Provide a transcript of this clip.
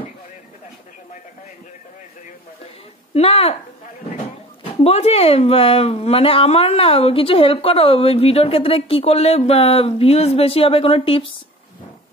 না বলছি মানে আমার না কিছু হেল্প করো ওই ভিডিওর ক্ষেত্রে, কি করলে ভিউজ বেশি হবে, কোনো টিপস?